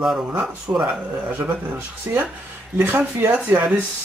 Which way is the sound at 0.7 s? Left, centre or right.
Right.